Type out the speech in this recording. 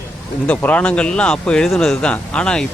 இந்த புராணங்கள்லாம் அப்போ எழுதுனது தான். ஆனால்.